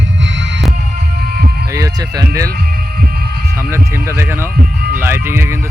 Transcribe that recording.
এই হচ্ছে প্যান্ডেল, সামনের থিমটা দেখে নাও, লাইটিংয়ে কিন্তু।